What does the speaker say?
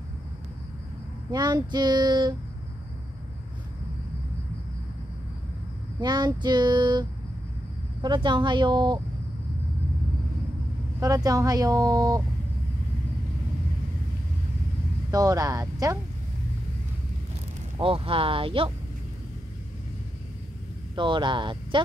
にゃんちゅー。にゃんちゅー。トラちゃんおはよう。トラちゃんおはよう。トラちゃんおはよう。トラちゃん。